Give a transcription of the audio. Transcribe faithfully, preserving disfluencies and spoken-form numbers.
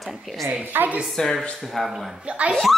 Ten piercings. Hey, she deserves to have one. No, I